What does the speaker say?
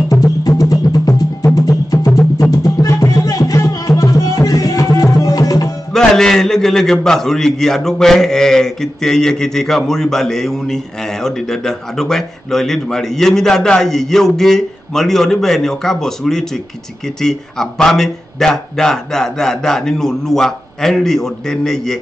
Lékeleke máa bà lórí igi kò yẹ. Bẹ́ẹ̀ ni lékeleke bà sórí igi. Adúpẹ́ ẹ̀ kété ẹyẹ kété ká mórí balẹ̀ ehun ni ẹ̀ ọ́ di dandan. Adúpẹ́ lọ Elédùmarè. Yémi dáadáa yèyé oge mọ̀rí ọ níbẹ̀ ni ọ̀ká bọ̀ sórí ètò Èkìtì Kété àbámi dáadáa dáadáa nínú Olúwa Henry Ọ̀dẹ́nẹ́yẹ.